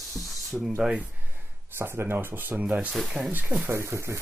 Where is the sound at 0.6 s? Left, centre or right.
Centre.